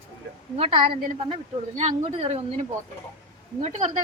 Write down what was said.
ഇങ്ങോട്ട് ആരെന്തേലും പറഞ്ഞാൽ വിട്ടുകൊടുക്കും. ഞാൻ അങ്ങോട്ട് കയറി ഒന്നിനും പോകത്തില്ല. ഇങ്ങോട്ട് വെറുതെ.